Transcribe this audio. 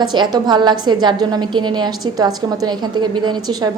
কাছে এত ভালো লাগছে, যার জন্য আমি কিনে নিয়ে আসছি। তো আজকের মতন এখান থেকে বিদায় নিচ্ছি। সবাই।